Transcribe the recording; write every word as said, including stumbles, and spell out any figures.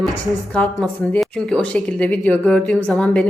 İçiniz kalkmasın diye. Çünkü o şekilde video gördüğüm zaman benim